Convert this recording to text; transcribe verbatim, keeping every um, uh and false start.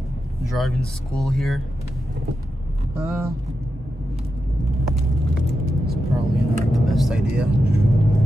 Driving to school here. Uh, it's probably not the best idea.